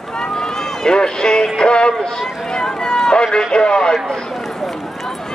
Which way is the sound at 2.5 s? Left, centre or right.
Left.